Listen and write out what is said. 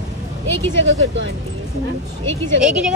एक ही जगह कर दो आंटी, एक ही जगह। एक ही जगह।